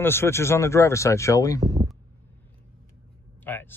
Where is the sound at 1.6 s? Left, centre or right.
Centre.